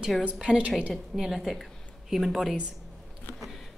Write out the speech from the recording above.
Materials penetrated Neolithic human bodies.